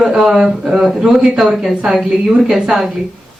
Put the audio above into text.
ರೋಹಿತ್ ಅವ್ರ ಕೆಲಸ ಆಗ್ಲಿ, ಇವ್ರ ಕೆಲಸ ಆಗ್ಲಿ.